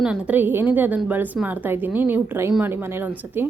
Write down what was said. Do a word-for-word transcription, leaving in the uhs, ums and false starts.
ನನ್ನ ಹತ್ರ ಏನಿದೆ ಅದನ್ನು ಬಳಸಿ ಮಾಡ್ತಾಯಿದ್ದೀನಿ. ನೀವು ಟ್ರೈ ಮಾಡಿ ಮನೇಲಿ ಒಂದ್ಸತಿ.